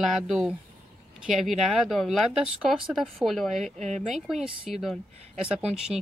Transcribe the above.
Lado que é virado, ó, o lado das costas da folha, ó, é bem conhecido, ó, essa pontinha.